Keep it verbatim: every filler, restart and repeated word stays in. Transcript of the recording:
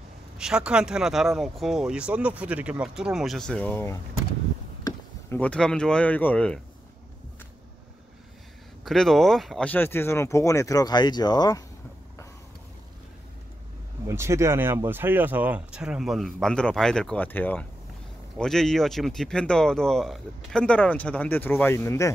샤크 안테나 달아놓고 이 썬루프도 이렇게 막 뚫어 놓으셨어요. 이거 어떻게 하면 좋아요, 이걸. 그래도 아시아시티에서는 복원에 들어가야죠. 한번 최대한에 한번 살려서 차를 한번 만들어 봐야 될 것 같아요. 어제 이어 지금 디펜더도, 펜더라는 차도 한 대 들어와 있는데.